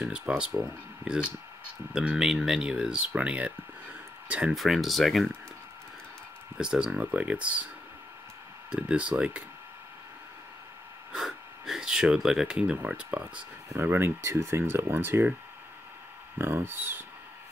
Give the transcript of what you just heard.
Soon as possible, because the main menu is running at 10 frames a second. This doesn't look like it's... Did this like... It showed like a Kingdom Hearts box. Am I running two things at once here? No, it's...